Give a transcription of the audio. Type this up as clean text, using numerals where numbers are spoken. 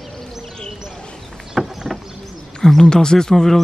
Não está aceso, estão a ver.